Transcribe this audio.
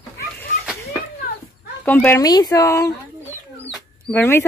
Con permiso. Con permiso.